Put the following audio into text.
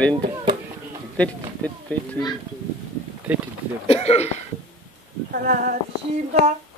20, 30, 30, 30, 30 December. Kana tichiimba.